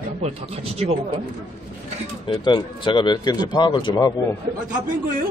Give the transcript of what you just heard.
한번 다 같이 찍어볼까요? 일단 제가 몇 개인지 파악을 좀 하고. 아, 다 뺀 거예요?